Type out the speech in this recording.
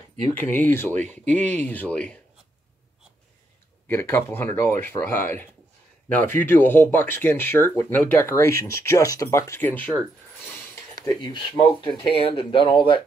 You can easily, easily get a couple hundred dollars for a hide. Now, if you do a whole buckskin shirt with no decorations, just a buckskin shirt that you've smoked and tanned and done all that.